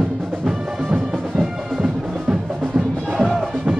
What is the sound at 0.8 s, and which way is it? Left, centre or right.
Music, right.